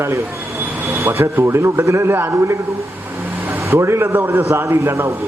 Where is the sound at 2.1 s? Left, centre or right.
Right.